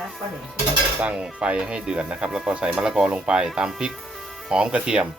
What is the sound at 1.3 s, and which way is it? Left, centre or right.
Speech, right.